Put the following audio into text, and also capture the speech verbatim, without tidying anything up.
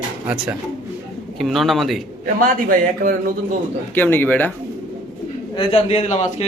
আচ্ছা, কি নর না মাদি? এ মাদি ভাই, একেবারে নতুন কবুতর। কেমনি কি ভাই এটা? এই যান, দিয়ে দিলাম আজকে।